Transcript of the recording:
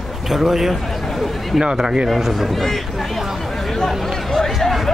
¿Estorbo yo? No, tranquilo, no se preocupe.